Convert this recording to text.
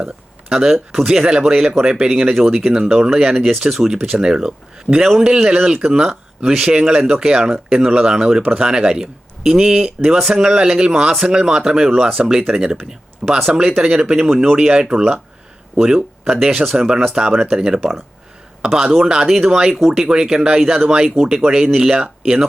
അത് പുതിയ തലമുറയിലെ കുറേ പേരിങ്ങനെ ചോദിക്കുന്നുണ്ട്, അതുകൊണ്ട് ഞാൻ ജസ്റ്റ് സൂചിപ്പിച്ചെന്നേ ഉള്ളൂ. ഗ്രൗണ്ടിൽ നിലനിൽക്കുന്ന വിഷയങ്ങൾ എന്തൊക്കെയാണ് എന്നുള്ളതാണ് ഒരു പ്രധാന കാര്യം. ഇനി ദിവസങ്ങൾ അല്ലെങ്കിൽ മാസങ്ങൾ മാത്രമേ ഉള്ളൂ അസംബ്ലി തെരഞ്ഞെടുപ്പിന്. അപ്പോൾ അസംബ്ലി തെരഞ്ഞെടുപ്പിന് മുന്നോടിയായിട്ടുള്ള ഒരു തദ്ദേശ സ്വയംഭരണ സ്ഥാപന തെരഞ്ഞെടുപ്പാണ്. അപ്പോൾ അതുകൊണ്ട് അത് ഇതുമായി കൂട്ടിക്കുഴയ്ക്കേണ്ട, ഇത് അതുമായി കൂട്ടിക്കുഴയുന്നില്ല എന്നൊക്കെ.